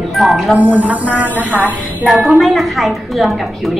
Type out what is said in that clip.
หอมละมุนมากๆนะคะ แล้วก็ไม่ระคายเคืองกับผิว